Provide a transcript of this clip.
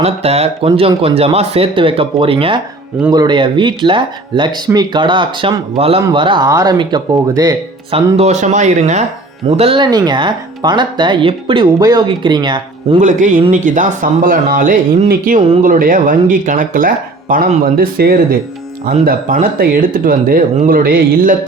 பணத்தை கொஞ்சம் கொஞ்சமாக சேர்த்து வைக்க போகிறீங்க. உங்களுடைய வீட்டில் லக்ஷ்மி கடாட்சம் வலம் வர ஆரம்பிக்க போகுது. சந்தோஷமாக இருங்க. முதல்ல நீங்கள் பணத்தை எப்படி உபயோகிக்கிறீங்க? உங்களுக்கு இன்னைக்கு தான் சம்பள நாள். இன்னைக்கு உங்களுடைய வங்கி கணக்கில் பணம் வந்து சேருது. அந்த பணத்தை எடுத்துட்டு வந்து உங்களுடைய இல்ல.